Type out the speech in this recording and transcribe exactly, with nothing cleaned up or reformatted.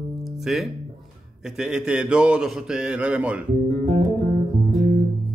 ¿Sí? Este, este do, do sostenido, re bemol.